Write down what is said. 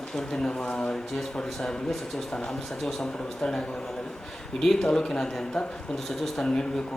ನಮ್ಮ ಜಿ.ಎಸ್. ಪಾಟೀಲ್ ಸಾಹೇಬರಿಗೆ ಸಚಿವ ಸ್ಥಾನ, ಅಂದರೆ ಸಚಿವ ಸಂಪುಟ ವಿಸ್ತರಣೆ ಆಗುವ ಹಿನ್ನೆಲೆಯಲ್ಲಿ ಇಡೀ ತಾಲೂಕಿನಾದ್ಯಂತ ಒಂದು ಸಚಿವ ಸ್ಥಾನ ನೀಡಬೇಕು.